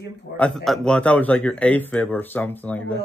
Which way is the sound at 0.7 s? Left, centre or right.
Centre.